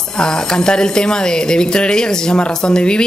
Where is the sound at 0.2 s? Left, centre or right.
Centre.